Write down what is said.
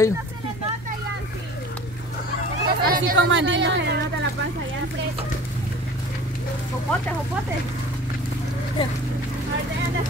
No se le nota, Yancy. Así con mandil no se le nota la panza, Yancy. Jopote, jopote.